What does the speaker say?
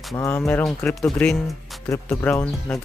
Mga merong crypto green, crypto brown.